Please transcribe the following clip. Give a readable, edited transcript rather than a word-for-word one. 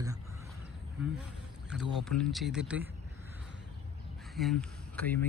അത് ഓപ്പൺ ചെയ്തിട്ട് ഞാൻ കഴിയുമെങ്കിൽ.